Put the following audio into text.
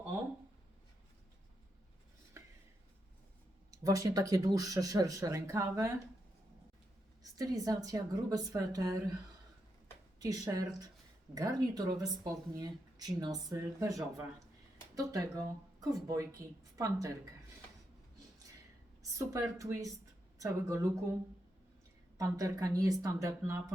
O. Właśnie takie dłuższe, szersze rękawy. Stylizacja, gruby sweter, t-shirt, garniturowe spodnie, chinosy beżowe. Do tego kowbojki w panterkę. Super twist całego looku. Panterka nie jest tandetna.